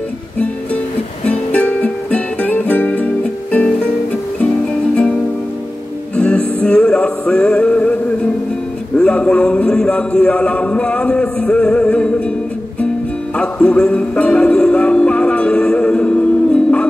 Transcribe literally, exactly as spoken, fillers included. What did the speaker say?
Quisiera ser la golondrina que al amanecer a tu ventana llega para ver.